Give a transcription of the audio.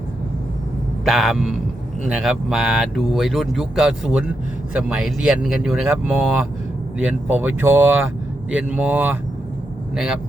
ตามนะครับมาดูวัยรุ่นยุค 90 สมัยเรียนกันอยู่นะครับม เรียนปวช เรียนม นะครับ